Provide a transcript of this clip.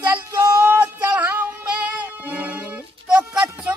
जल जो चढ़ाऊं मैं तो कच्छ।